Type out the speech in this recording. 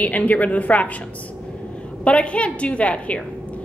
And get rid of the fractions. But I can't do that here.